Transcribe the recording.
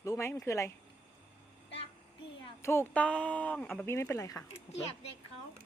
รู้ไหมมันคืออะไร ตะเกียบ ถูกต้องอ่ะบาร์บี้ไม่เป็นไรค่ะ เกียบเด็กเขา